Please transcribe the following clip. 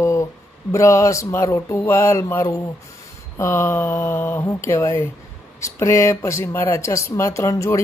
Brush, મારો ટુવાલ, મારું શું કહેવાય, સ્પ્રે, પછી મારા ચશ્મા ત્રણ જોડી.